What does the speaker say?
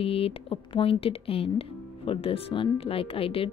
Create a pointed end for this one like I did.